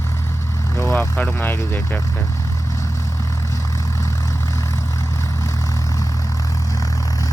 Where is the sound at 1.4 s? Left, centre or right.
Left.